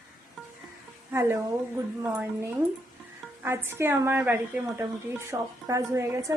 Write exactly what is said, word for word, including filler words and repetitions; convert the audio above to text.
Hello, good morning. আজকে আমার বাড়িতে মোটামুটি সব কাজ হয়ে গেছে।